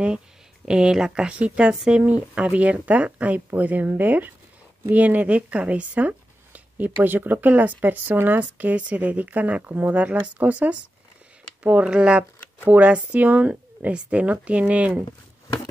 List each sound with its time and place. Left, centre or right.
0.7 s speech: centre